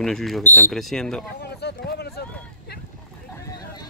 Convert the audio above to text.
Unos yuyos que están creciendo.